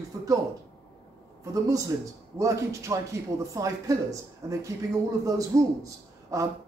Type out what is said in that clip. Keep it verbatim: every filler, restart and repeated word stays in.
For God. For the Muslims, working to try and keep all the five pillars and then keeping all of those rules. Um,